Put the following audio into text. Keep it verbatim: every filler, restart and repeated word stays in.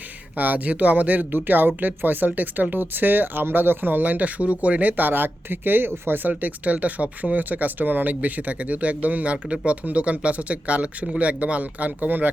যেহেতু আমাদের দুটি আউটলেট, ফয়সাল টেক্সটাইলটা হচ্ছে আমরা যখন অনলাইনটা শুরু করি নাই তার আগ থেকেই ফয়সাল টেক্সটাইলটা সবসময় হচ্ছে কাস্টমার অনেক বেশি থাকে, যেহেতু একদম মার্কেটের প্রথম দোকান, প্লাস হচ্ছে কালেকশনগুলো একদম আনকমন।